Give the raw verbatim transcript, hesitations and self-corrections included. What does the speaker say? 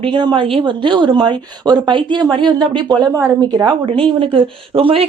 அப்படிங்கிற மாதிரியே வந்து ஒரு மாதிரி ஒரு பைத்தியம் மாதிரியே வந்து அப்படியே புலம்ப ஆரம்பிக்கிறா. உடனே இவனுக்கு ரொம்பவே.